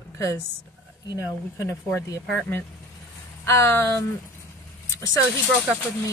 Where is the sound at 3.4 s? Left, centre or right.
Left.